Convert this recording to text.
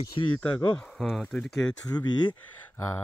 길이 있다고 또 이렇게 두루비.